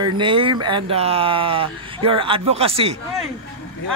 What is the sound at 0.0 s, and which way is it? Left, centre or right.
Speech, centre.